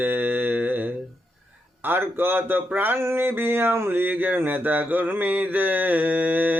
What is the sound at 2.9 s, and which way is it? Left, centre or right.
Speech, right.